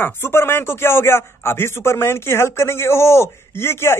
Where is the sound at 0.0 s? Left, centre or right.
Left.